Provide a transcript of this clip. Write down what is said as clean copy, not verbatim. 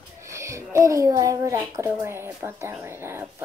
Anyway, we're not going to worry about that right now.